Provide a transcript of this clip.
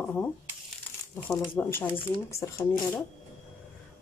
اهو ده خلاص بقى مش عايزينه كيس الخميره ده.